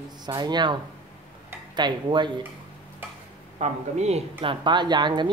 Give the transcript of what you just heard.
สายยาว ไกลกว่าอีก ปั๊มก็มี ร้านปะยางก็มี